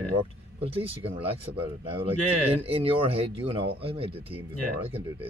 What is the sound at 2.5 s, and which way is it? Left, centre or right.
Speech, right.